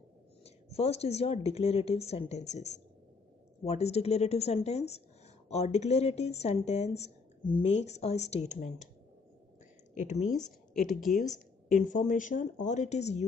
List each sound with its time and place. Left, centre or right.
0.7 s speech: left
9.9 s speech: left
10.3 s a woman's voice: centre
11.7 s speech: left